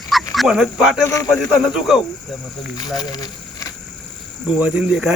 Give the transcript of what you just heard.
મને જ ફાટે તો પછી તને શું કહું? મને તો બીક લાગે છે. ભુવાજીને દેખાય.